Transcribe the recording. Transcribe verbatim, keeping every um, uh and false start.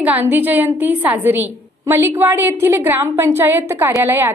गांधी जयंती साजरी. मलिकवाड येथील ग्रामपंचायत कार्यालयात.